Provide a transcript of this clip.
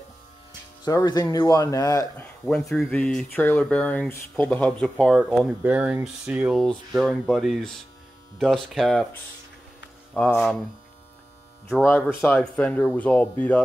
So everything new on that. Went through the trailer bearings, pulled the hubs apart, all new bearings, seals, bearing buddies, dust caps. Driver's side fender was all beat up.